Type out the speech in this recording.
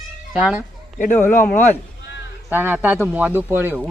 તાણ. એ ડોહલો હમણાં જ. તાણ અત્યારે તો મોદો પડ્યો.